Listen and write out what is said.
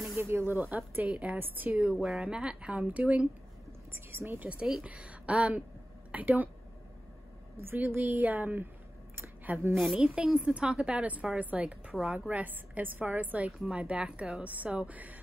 I'm gonna give you a little update as to where I'm at, how I'm doing. Excuse me, just ate. I don't really have many things to talk about as far as like progress, as far as like my back goes. So